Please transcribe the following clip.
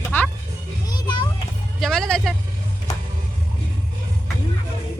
हा, जेवायला जायचंय.